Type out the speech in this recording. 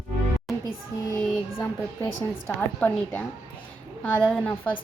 TNPSC exam preparation start பண்ணிட்டேன். அதாவது நான் ஃபஸ்ட்.